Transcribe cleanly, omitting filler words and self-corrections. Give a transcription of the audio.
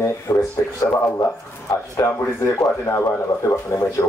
Respect. Tusaba Allah atutambulizeeko ate n'abaana baffe bafunemu ekyo.